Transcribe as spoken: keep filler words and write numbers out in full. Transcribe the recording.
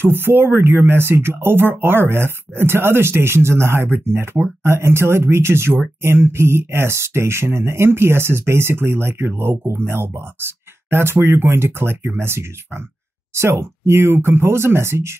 To forward your message over R F to other stations in the hybrid network uh, until it reaches your M P S station. And the M P S is basically like your local mailbox. That's where you're going to collect your messages from. So you compose a message.